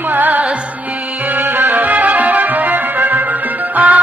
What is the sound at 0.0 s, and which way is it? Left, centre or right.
Music, right.